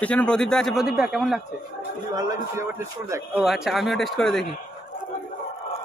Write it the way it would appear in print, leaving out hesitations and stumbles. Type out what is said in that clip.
পিছনে প্রদীপ দা আছে। প্রদীপ দা, কেমন লাগছে? ভালো লাগছে, তুই আবার টেস্ট করে দেখ। ও আচ্ছা, আমিও টেস্ট করে দেখি।